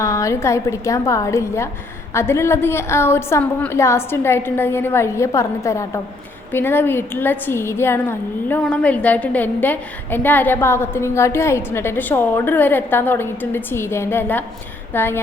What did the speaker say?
ആരും കൈ പിടിക്കാൻ പാടില്ല. അതിലുള്ളത് ഒരു സംഭവം ലാസ്റ്റ് ഉണ്ടായിട്ടുണ്ട്, അത് ഞാൻ വഴിയെ പറഞ്ഞു തരാം കേട്ടോ. പിന്നെ അതാ വീട്ടിലുള്ള ചീരയാണ്, നല്ലോണം വലുതായിട്ടുണ്ട്. എന്റെ അര ഭാഗത്തിനെക്കാട്ടി ഹൈറ്റ് ഉണ്ട് കേട്ടോ. എന്റെ ഷോൾഡർ വരെ എത്താൻ തുടങ്ങിയിട്ടുണ്ട് ചീരേന്റെ ഇല. ഞാൻ.